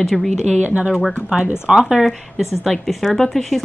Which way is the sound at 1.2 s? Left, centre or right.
Centre.